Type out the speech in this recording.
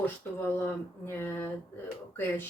Коштувала кеш.